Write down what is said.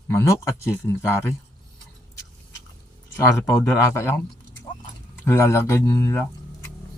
Manok at chicken curry. Curry powder ata yan. Nilalagay nila.